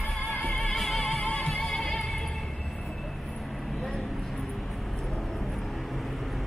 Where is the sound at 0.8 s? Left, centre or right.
Centre.